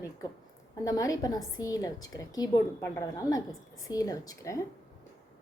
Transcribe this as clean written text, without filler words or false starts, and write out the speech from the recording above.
நிற்கும். அந்த மாதிரி இப்போ நான் சியில் வச்சுக்கிறேன். கீபோர்டு பண்ணுறதுனால நான் இப்போ சியில் வச்சுக்கிறேன்.